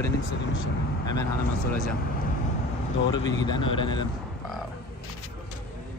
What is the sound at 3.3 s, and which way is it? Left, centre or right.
Speech, centre.